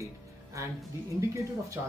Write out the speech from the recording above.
And the indicator of charging.